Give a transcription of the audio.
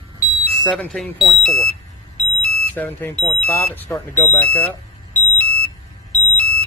17.4. 17.5, it's starting to go back up.